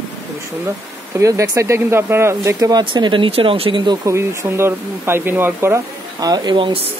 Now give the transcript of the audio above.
খুবই সুন্দর। তো ব্যাক সাইডটা কিন্তু আপনারা দেখতে পাচ্ছেন, এটা নিচের অংশে কিন্তু খুবই সুন্দর পাইপিং ওয়ার্ক করা এবং।